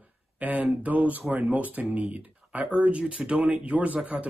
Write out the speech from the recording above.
and those who are most in need. I urge you to donate your Zakat.